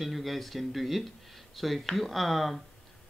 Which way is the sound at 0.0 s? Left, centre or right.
Centre.